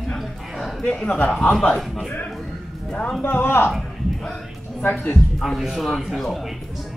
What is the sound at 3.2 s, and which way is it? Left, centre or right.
Speech, left.